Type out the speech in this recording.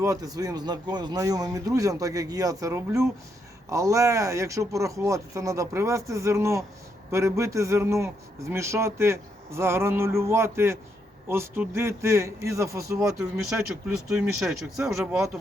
Своїм знайомим і друзям, так як я це роблю. Але якщо порахувати, це треба привезти зерно, перебити зерно, змішати, загранулювати, остудити і зафасувати в мішечок, плюс той мішечок. Це вже багато.